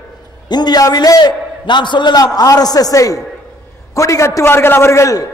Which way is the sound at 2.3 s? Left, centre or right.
Left.